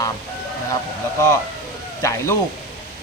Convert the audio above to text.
นะครับผมแล้วก็ จ่ายลูก